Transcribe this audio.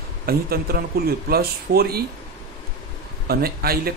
અહીં તંત્રનું કુલ +4e અને આ.